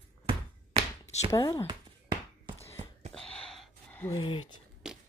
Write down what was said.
Espera. Wait.